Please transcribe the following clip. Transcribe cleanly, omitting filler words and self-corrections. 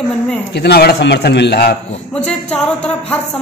मन में है। कितना बड़ा समर्थन मिल रहा है आपको? मुझे चारों तरफ हर।